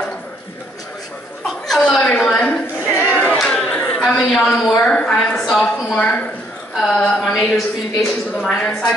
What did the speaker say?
Hello, everyone. I'm Mignon Moore. I am a sophomore. My major is communications with a minor in psychology.